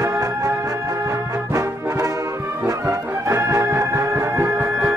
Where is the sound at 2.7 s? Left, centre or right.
Right.